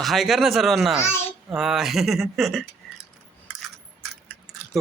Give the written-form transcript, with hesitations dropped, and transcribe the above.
हाय कर ना सर्वांना. हाय.